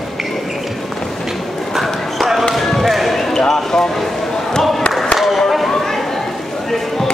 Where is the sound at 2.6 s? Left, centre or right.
Centre.